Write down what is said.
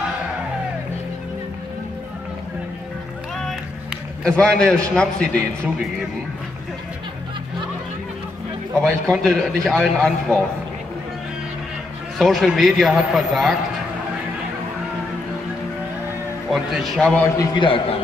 Es war eine Schnapsidee, zugegeben. Aber ich konnte nicht allen antworten. Social Media hat versagt und ich habe euch nicht wiedererkannt.